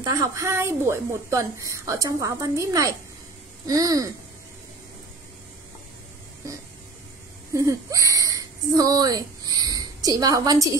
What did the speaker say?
Ta học 2 buổi một tuần ở trong khóa học văn VIP này. Rồi, chị vào học văn chị.